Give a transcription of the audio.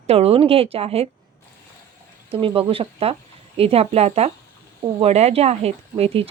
तळून घ्यायच्या आहेत. तुम्ही बघू शकता इथे आपल्या आता वड्या ज्या आहेत मेथीच्या.